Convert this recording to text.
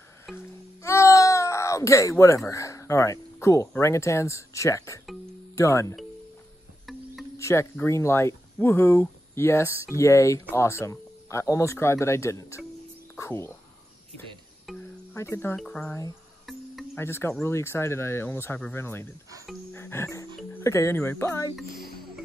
Okay, whatever. All right, cool. Orangutans, check. Done. Check, green light. Woohoo. Yes, yay, awesome. I almost cried, but I didn't. Cool. You did. I did not cry. I just got really excited. I almost hyperventilated. Okay, anyway, bye.